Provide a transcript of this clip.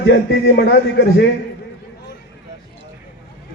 જયંતિજી મણાજી કરશે.